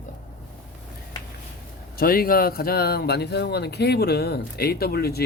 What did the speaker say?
저희가 가장 많이 사용하는 케이블은 AWG